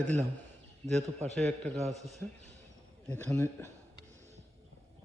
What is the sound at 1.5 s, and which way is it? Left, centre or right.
Speech, right.